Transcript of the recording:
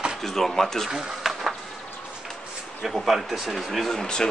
Τις ντομάτες μου. Έχω πάρει 4 ρίζες, μου τις